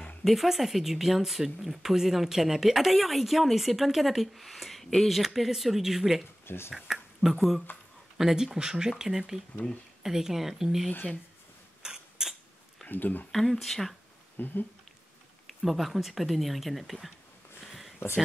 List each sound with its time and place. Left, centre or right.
0.2 s speech: centre
6.4 s speech: left
6.9 s a sound: centre
7.2 s speech: centre
11.8 s mechanisms: centre
12.8 s speech: left
13.3 s speech: centre
14.3 s speech: left
15.4 s speech: centre
17.6 s a sound: centre